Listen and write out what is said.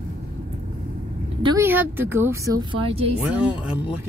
Do we have to go so far, Jason? Well, I'm looking.